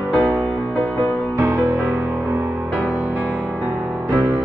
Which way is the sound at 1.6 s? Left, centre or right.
Right.